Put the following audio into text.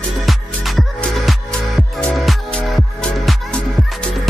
(no speech)